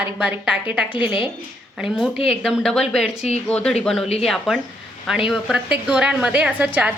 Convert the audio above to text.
बारीक बारीक टाके टाकलेले आणि मोठी एकदम डबल बेडची गोधडी बनवलेली आपण. आणि प्रत्येक दोऱ्यांमध्ये असं चार.